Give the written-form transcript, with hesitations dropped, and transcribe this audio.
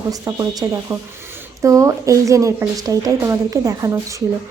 অবস্থা করেছে দেখো। তো এই যে নেল পালিশটা, এটাই তোমাদেরকে দেখানোর ছিল।